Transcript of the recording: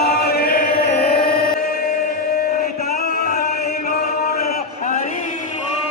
Nitai Gaur Hari.